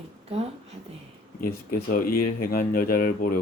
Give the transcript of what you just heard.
하되. 예수께서 이 일 행한 여자를 보려고.